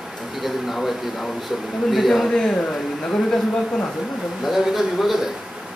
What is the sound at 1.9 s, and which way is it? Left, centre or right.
Speech, centre.